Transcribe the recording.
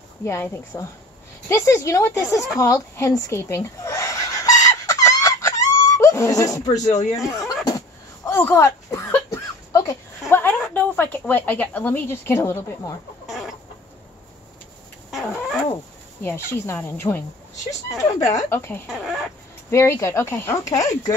Yeah, I think so. This is, you know what this is called? Henscaping. Is this Brazilian? Oh, God. Okay. Well, I don't know if I can. Wait, I got. Let me just get a little bit more. Oh. Yeah, she's not enjoying. She's not doing bad. Okay. Very good. Okay. Okay, good.